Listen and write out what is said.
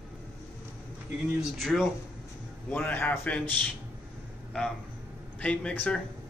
You can use a drill, 1.5 inch paint mixer.